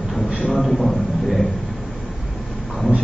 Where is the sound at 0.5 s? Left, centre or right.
Centre.